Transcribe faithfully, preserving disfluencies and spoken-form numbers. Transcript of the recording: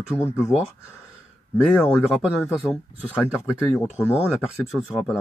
Tout le monde peut voir, mais on ne le verra pas de la même façon. Ce sera interprété autrement, la perception ne sera pas la